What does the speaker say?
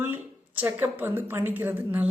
Full checkup வந்து பண்ணிக்கிறது நல்லது.